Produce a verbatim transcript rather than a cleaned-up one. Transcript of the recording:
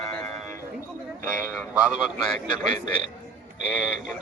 బాధపడుతున్నా యాక్చువల్గా అయితే. ఏ,